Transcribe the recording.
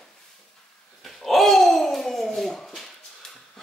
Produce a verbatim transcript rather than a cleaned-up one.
Oh!